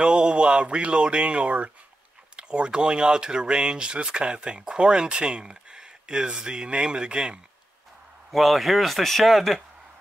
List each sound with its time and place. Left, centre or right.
0.0 s speech: right
8.3 s speech: centre